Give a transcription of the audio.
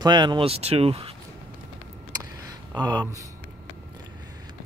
Plan was to